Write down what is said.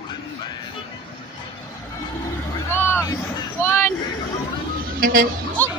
4, 1. Oh.